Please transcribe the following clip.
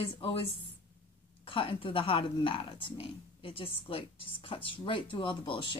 Is always cutting through the heart of the matter to me. It just cuts right through all the bullshit.